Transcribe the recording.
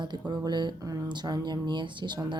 আরতি করবো বলে সরঞ্জাম নিয়ে এসেছি। সন্ধ্যা।